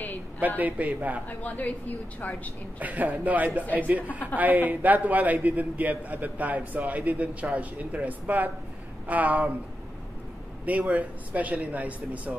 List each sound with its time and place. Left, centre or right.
0.6 s a man's voice: right
1.4 s a woman's voice: left
2.8 s a man's voice: right
10.6 s a man's voice: right